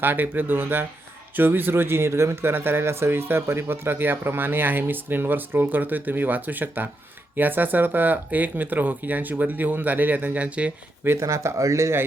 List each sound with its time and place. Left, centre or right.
0.0 s speech: right
11.0 s speech: right